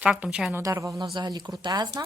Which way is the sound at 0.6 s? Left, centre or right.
Right.